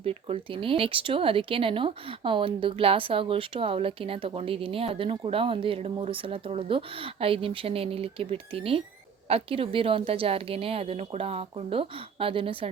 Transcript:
ಬಿಟ್ಕೊಳ್ತೀನಿ. Next ಅದಕ್ಕೆ ನಾನು ಒಂದು ಗ್ಲಾಸ್ ಆಗುವಷ್ಟು ಅವಲಕ್ಕಿನ ತೊಗೊಂಡಿದ್ದೀನಿ. ಅದನ್ನು ಕೂಡ ಒಂದು 2-3 ಸಲ ತೊಳೆದು 5 ನಿಮಿಷ ನೆನಿಲಿಕ್ಕೆ ಬಿಡ್ತೀನಿ. ಅಕ್ಕಿ ರುಬ್ಬಿರೋವಂಥ ಜಾರ್ಗೆನೆ ಅದನ್ನು ಕೂಡ ಹಾಕ್ಕೊಂಡು ಅದನ್ನು ಸಣ್ಣ.